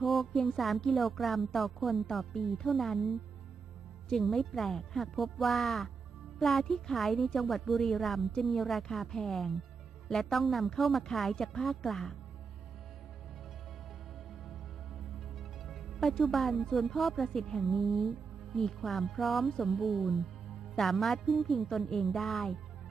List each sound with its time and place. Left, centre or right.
0.0 s a woman's voice: centre
15.1 s speech: centre